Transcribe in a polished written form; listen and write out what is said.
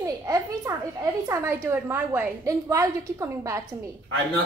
Every time I do it my way, then why you keep coming back to me? I'm not.